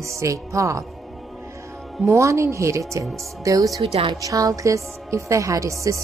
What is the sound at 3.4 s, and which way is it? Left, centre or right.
A woman's voice, right.